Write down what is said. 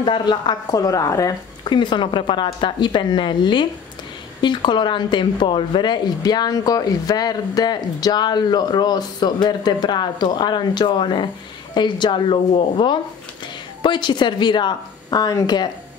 Andarla a colorare. Qui mi sono preparata i pennelli, il colorante in polvere, il bianco, il verde, giallo, rosso, verde prato, arancione e il giallo uovo. Poi ci servirà anche